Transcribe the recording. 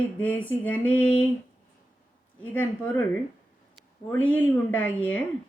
தேசிகனே. இதன் பொருள், ஒளியில் உண்டாகிய.